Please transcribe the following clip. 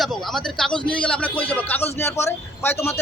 যাবো? আমাদের কাগজ নিয়ে গেলে আমরা কই যাবো? কাগজ নেওয়ার পরে কয় তোমাদের।